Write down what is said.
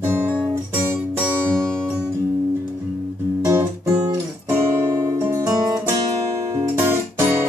(no speech)